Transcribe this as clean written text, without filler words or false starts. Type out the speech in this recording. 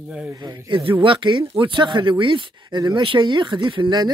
Tzewwaqin, u d taxelwit, lmacayix d ifennanen.